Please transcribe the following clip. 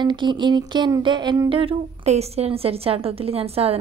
എനിക്ക് എന്റെ ഒരു ടേസ്റ്റിനനുസരിച്ചാണ് ഇതിൽ ഞാൻ സാധനം.